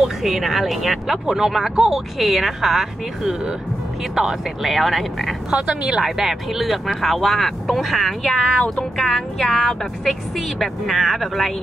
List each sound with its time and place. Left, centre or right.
0.0 s speech: centre
5.5 s speech: centre
6.0 s speech: centre